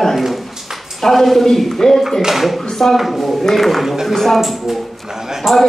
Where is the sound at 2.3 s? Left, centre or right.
Centre.